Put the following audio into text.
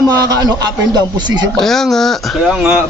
Makakaano, up and down, position pa. Kaya nga. Kaya nga.